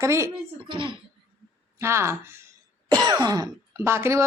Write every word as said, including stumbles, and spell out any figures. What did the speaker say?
हां, भाकरी.